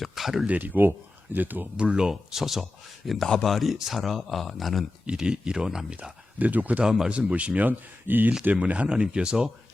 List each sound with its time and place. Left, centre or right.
0.0 s speech: centre
0.4 s speech: right
1.7 s speech: right; by 4.9 s centre
5.0 s speech: centre
6.4 s speech: right
6.8 s speech: centre
7.1 s speech: right
8.4 s speech: right